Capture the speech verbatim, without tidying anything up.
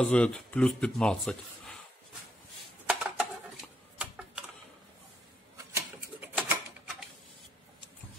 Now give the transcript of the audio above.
Показывает плюс пятнадцать.